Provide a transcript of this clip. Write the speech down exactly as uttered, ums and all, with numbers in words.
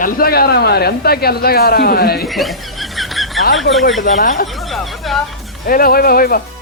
ಕೆಲಸಗಾರ ಮಾರೆ, ಅಂತ ಕೆಲಸಗಾರ ಮಾರೆ. ಹಾಲು ಕೊಡ್ಕೊಟ್ಟಿದ್ದಾನ? ಇಲ್ಲ, ಹೋಯ್ ಬಾ, ಹೋಯ್ ಬಾ.